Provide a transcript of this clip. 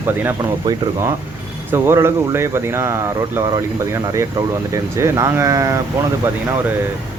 பார்த்தீங்கன்னா இப்போ நம்ம போயிட்டுருக்கோம். ஸோ ஓரளவுக்கு உள்ளே பார்த்தீங்கன்னா ரோட்டில் வர வரைக்கும் பார்த்தீங்கன்னா நிறைய க்ரௌட் வந்துட்டே இருந்துச்சு. நாங்கள் போனது பார்த்தீங்கன்னா ஒரு